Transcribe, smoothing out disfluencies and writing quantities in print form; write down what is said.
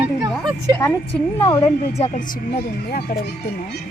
కానీ చిన్న wooden bridge అక్కడ చిన్నది ఉంది, అక్కడ వెళ్తున్నాం.